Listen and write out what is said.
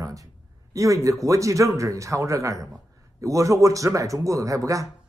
上去，因为你的国际政治，你掺和这干什么？我说我只买中共的，他也不干。